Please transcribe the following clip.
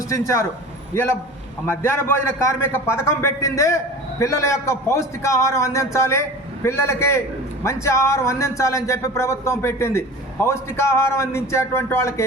సృష్టించారు. ఇలా మధ్యాహ్న భోజన కార్మిక పథకం పెట్టింది పిల్లల యొక్క పౌష్టికాహారం అందించాలి, పిల్లలకి మంచి ఆహారం అందించాలని చెప్పి ప్రభుత్వం పెట్టింది. పౌష్టికాహారం అందించేటువంటి వాళ్ళకి.